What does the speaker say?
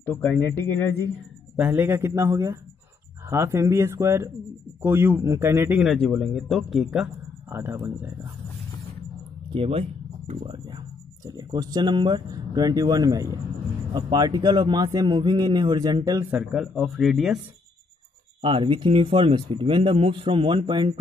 तो kinetic energy पहले का कितना हो गया, half MV square को you kinetic energy बोलेंगे, तो के का आधा बन जाएगा, के बाई टू आ गया। चलिए क्वेश्चन नंबर 21 में आइए। A particle of mass m moving in a horizontal circle of radius r with uniform speed when the moves from one point.